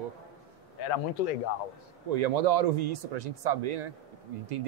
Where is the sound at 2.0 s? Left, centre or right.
Right.